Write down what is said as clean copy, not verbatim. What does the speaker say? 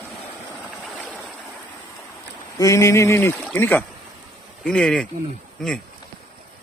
Ini kah? Ini, ini. Mana? Ini.